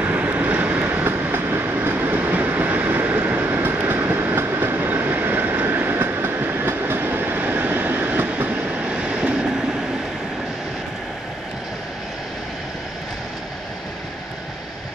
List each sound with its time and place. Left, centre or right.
0.0 s vehicle: right